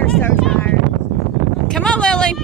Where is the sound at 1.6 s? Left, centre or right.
Centre.